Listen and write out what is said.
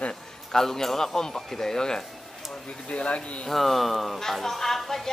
Kalungnya kalau nggak kompak kita ya nggak? Lebih gede lagi. Oh, kalung.